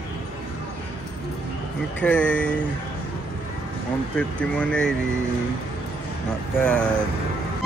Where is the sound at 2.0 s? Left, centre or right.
Centre.